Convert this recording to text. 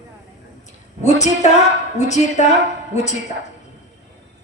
ಉಚಿತ, ಉಚಿತ, ಉಚಿತ.